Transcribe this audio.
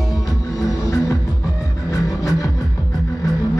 (no speech)